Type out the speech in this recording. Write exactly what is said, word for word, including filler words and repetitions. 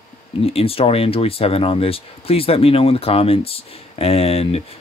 installed Android seven on this, please let me know in the comments. And